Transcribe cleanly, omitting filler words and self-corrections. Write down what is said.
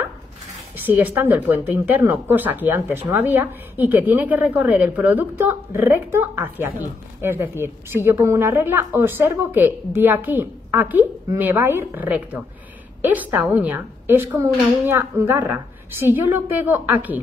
Sigue estando el puente interno, cosa que antes no había, y que tiene que recorrer el producto recto hacia aquí. Es decir, si yo pongo una regla, observo que de aquí a aquí me va a ir recto. Esta uña es como una uña garra. Si yo lo pego aquí,